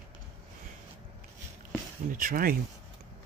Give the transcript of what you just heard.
I'm gonna try.